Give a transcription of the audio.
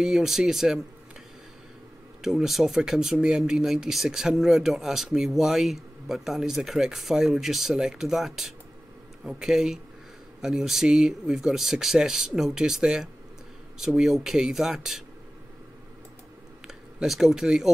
You'll see it's a donor software comes from the MD9600. Don't ask me why, but that is the correct file. We just select that. Okay, and you'll see we've got a success notice there. So we OK that. Let's go to the